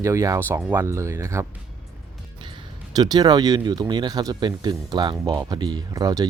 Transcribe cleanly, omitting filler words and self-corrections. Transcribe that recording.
ยาวๆ 2 วันเลยนะครับ จุดที่เรายืนอยู่ตรงนี้นะครับจะเป็นกึ่งกลางบ่อพอดี เราจะ